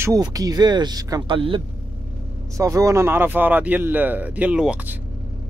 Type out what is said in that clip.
شوف كيفاش كنقلب صافي وأنا نعرفها راه ديال الوقت.